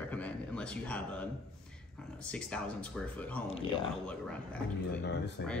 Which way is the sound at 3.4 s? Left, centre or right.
Centre.